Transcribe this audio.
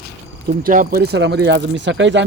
तुमच्या परिसरामध्ये आज मी सकाळीच.